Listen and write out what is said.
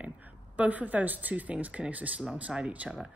Both of those two things can exist alongside each other.